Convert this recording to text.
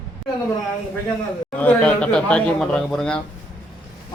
கரெக்டாக பேக்கிங் பண்ணுறாங்க பாருங்கள்.